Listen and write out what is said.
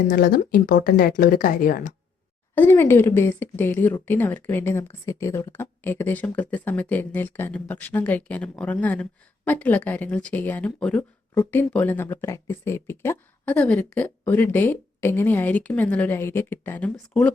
എന്നുള്ളതും ഇമ്പോർട്ടൻ്റ് ആയിട്ടുള്ള ഒരു കാര്യമാണ്. അതിനുവേണ്ടി ഒരു basic daily routine അവർക്ക് വേണ്ടി നമുക്ക് സെറ്റ് ചെയ്ത് കൊടുക്കാം. ഏകദേശം കൃത്യസമയത്ത് എഴുന്നേൽക്കാനും ഭക്ഷണം കഴിക്കാനും ഉറങ്ങാനും മറ്റുള്ള കാര്യങ്ങൾ ചെയ്യാനും ഒരു റുട്ടീൻ പോലെ നമ്മൾ പ്രാക്ടീസ് ചെയ്യിപ്പിക്കുക. അതവർക്ക് ഒരു ഡേ എങ്ങനെയായിരിക്കും എന്നുള്ളൊരു ഐഡിയ കിട്ടാനും സ്കൂളിൽ.